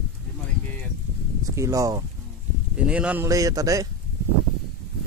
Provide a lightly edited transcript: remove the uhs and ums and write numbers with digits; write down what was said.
RM5. Sekilo. Ini non beli tadi.